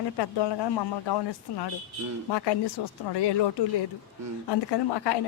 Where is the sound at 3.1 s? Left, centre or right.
Left.